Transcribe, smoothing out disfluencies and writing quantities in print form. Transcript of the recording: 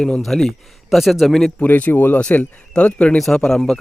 नोंद झाली तसेच जमिनीत पुरेशी ओल असेल तरच पेरणीसह प्रारंभ.